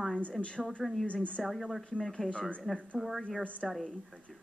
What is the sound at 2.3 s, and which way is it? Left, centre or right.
Speech, left.